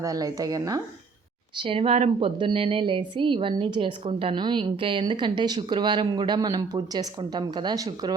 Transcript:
అయితే కన్నా శనివారం పొద్దున్నేనే లేచి ఇవన్నీ చేసుకుంటాను. ఇంకా ఎందుకంటే శుక్రవారం కూడా మనం పూజ చేసుకుంటాం కదా, శుక్రవారం.